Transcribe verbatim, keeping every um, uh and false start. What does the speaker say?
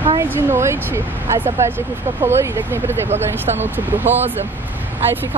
Ai, de noite, essa parte aqui fica colorida, que nem, por exemplo, agora a gente tá no Outubro Rosa, aí fica